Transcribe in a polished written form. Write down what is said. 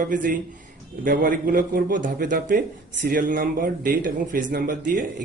যেই ব্যবহারিকগুলো করব ধাপে ধাপে serial number, date এবং পেজ নাম্বার দিয়ে।